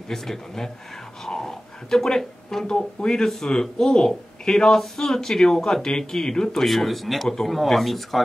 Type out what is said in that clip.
ですけどね。はあ、でこれ、ウイルスを減らす治療ができるということですね。今は見つか